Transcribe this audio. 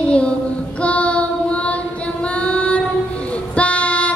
Como temor.